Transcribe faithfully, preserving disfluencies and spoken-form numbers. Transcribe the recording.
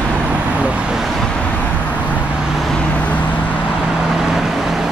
Close.